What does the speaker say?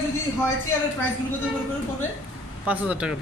যদি হয় চেয়ারের প্রাইসগুলো কত করে পড়বে? 5000 টাকা।